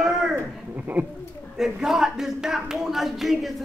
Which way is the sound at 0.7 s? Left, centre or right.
Right.